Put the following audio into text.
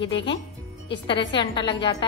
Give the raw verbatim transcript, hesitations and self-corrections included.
ये देखें, इस तरह से अंटा लग जाता है।